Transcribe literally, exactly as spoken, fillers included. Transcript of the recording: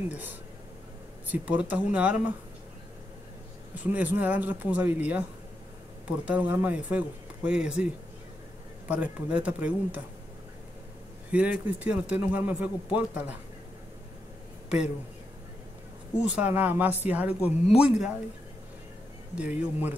Si portas una arma, es una, es una gran responsabilidad portar un arma de fuego, puede decir, para responder esta pregunta. Si eres cristiano, tienes un arma de fuego, pórtala. Pero usa nada más si es algo muy grave de vida o muerte.